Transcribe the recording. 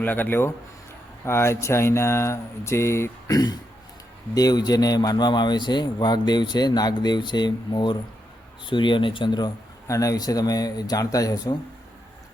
મુલાકાત લેવો. આ છે અહીંના જે દેવ જેને માનવામાં આવે છે, વાઘદેવ છે, નાગદેવ છે, મોર, સૂર્ય અને ચંદ્ર. આના વિશે તમે જાણતા જ હશો.